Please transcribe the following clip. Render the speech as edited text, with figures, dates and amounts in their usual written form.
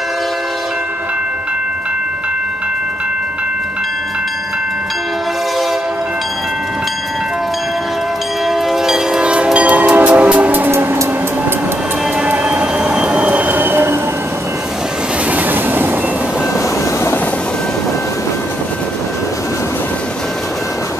(no speech)